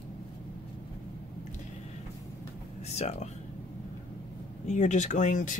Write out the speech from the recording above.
So you're just going to